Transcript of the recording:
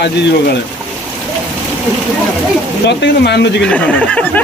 ବାଜିଯିବ କାଳେ। ତତେ କିନ୍ତୁ ମାନୁଛି କିନ୍ତୁ।